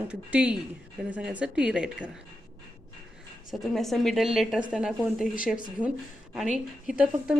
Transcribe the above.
T, त्यांना सांगायचं T right करा. सो तुम्ही असं मिडल लेटर्स त्यांना कोणतेही शेप्स घेऊन आणि इथं फक्त.